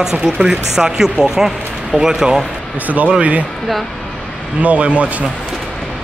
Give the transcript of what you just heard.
Sad smo kupili Sakiju poklon. Pogledajte ovo. Jel se dobro vidi? Da. Mnogo je moćno.